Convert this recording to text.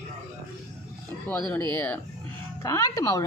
இப்போது அதனுடைய காட்டு.